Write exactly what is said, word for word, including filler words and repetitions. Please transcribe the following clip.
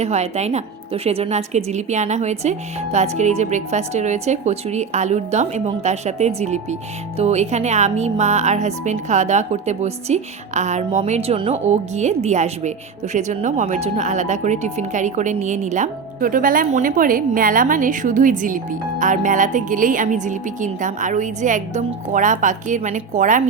হয়, তাই না? তো সেজন্য আজকে জিলিপি আনা হয়েছে। তো আজকের এই যে ব্রেকফাস্টে রয়েছে কচুরি, আলুর দম এবং তার সাথে জিলিপি। তো এখানে আমি, মা আর হাজব্যান্ড খাওয়া দাওয়া করতে বসছি, আর মমের জন্য ও গিয়ে দিয়ে আসবে। তো সেজন্য মমের জন্য আলাদা করে টিফিন ক্যারি করে নিয়ে নিলাম। ছোটোবেলায় মনে পড়ে মেলা মানে শুধুই জিলিপি, আর মেলাতে গেলেই আমি জিলিপি কিনতাম। আর ওই যে একদম কড়া পাকের, মানে কড়া।